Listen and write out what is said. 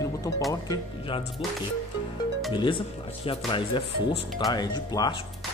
No botão power que já desbloqueia. Beleza? Aqui atrás é fosco, tá? É de plástico.